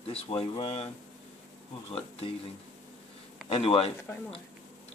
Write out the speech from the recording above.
This way round. What was I dealing? Anyway.